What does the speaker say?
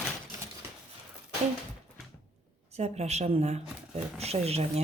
I zapraszam na przejrzenie.